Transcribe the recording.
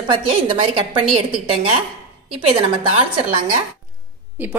சப்பாத்தியை இந்த மாதிரி கட் பண்ணி எடுத்துக்கிட்டேங்க. இப்போ இதை நம்ம தாளிச்சிடலாங்க. இப்போ.